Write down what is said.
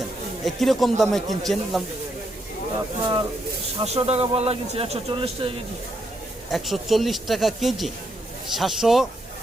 কীরকম দামে কিনছেন? আপনার 700 টাকা পাল্লা কিনছি, 140 টাকা কেজি। 140 টাকা কেজি, 700।